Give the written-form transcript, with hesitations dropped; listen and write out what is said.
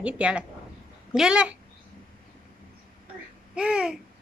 นิดเดียวแหละ ยืนเลย